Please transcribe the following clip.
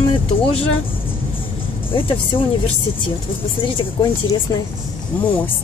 Тоже. Это все университет. Вот посмотрите, какой интересный мост.